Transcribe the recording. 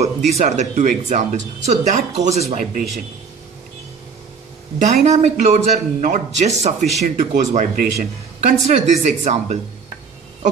These are the two examples. So that causes vibration. Dynamic loads are not just sufficient to cause vibration. Consider this example.